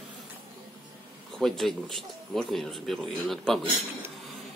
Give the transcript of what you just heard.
Хватит жадничать. Можно я ее заберу? Ее надо помыть.